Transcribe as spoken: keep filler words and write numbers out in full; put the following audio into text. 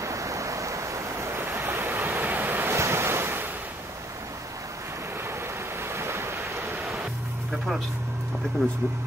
페퍼론치노. 아, 페퍼론치노?